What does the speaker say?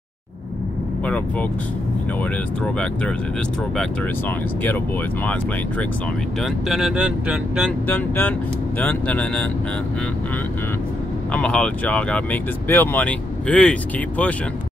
What up, folks? You know what it is, Throwback Thursday. This Throwback Thursday song is Geto Boys, Mine's Playing Tricks on Me. Dun dun dun dun dun dun dun dun dun dun dun dun dun dun. I'ma holler at y'all. Gotta make this bill money. Peace. Keep pushing.